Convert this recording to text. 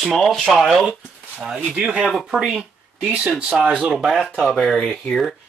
Small child. You do have a pretty decent sized little bathtub area here.